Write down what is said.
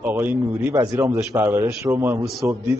آقای نوری وزیر آموزش پرورش رو ما امروز صبح دیدیم.